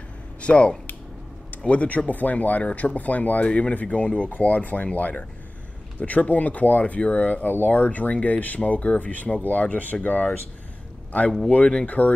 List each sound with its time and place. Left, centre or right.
0.4 s speech: left
11.5 s speech: left